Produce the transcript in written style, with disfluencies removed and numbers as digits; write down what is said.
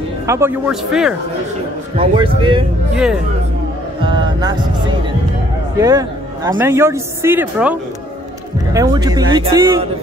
How about your worst fear? My worst fear? Yeah. Not succeeding. Yeah? Oh man, you already succeeded, bro. And would you be ET?